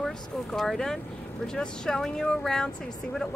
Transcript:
School garden. We're just showing you around so you see what it